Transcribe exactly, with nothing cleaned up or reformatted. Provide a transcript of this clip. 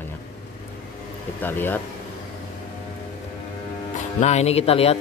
Kita lihat. Nah, ini kita lihat.